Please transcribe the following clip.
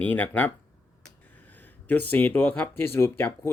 นี้นะครับ จุด 4 ตัวครับที่สรุปจับคู่